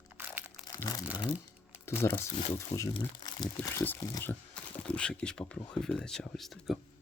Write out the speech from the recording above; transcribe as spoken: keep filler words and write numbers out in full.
Dobra, to zaraz sobie to otworzymy. Najpierw wszystko może, bo tu już jakieś paprochy wyleciały z tego.